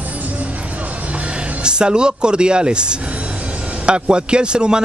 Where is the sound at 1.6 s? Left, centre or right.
Right.